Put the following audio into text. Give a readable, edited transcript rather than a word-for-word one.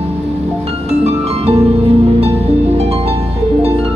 (no speech)